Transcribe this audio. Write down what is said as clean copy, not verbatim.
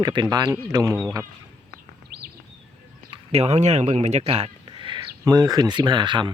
ก็เป็นบ้านดงหมูครับ เดี๋ยวเฮาย่างเบิ่งบรรยากาศ มือขึ้น15ค่ำ